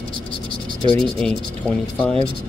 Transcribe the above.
3825.